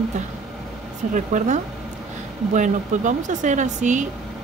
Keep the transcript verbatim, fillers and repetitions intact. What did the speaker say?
¿Se recuerdan? Bueno, pues vamos a hacer así.